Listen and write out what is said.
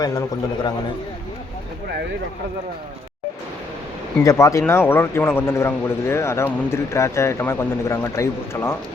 என்னென்னு கொண்டு வந்துக்கிறாங்கன்னு. இங்கே பார்த்தீங்கன்னா உலர் தீவனம் கொண்டு வந்துக்கிறாங்க போல இருக்குது. அதான் முந்திரி, திராட்சை இந்த மாதிரி கொண்டு வந்துக்கிறாங்க, ட்ரை ஃப்ரூட்ஸ் எல்லாம்.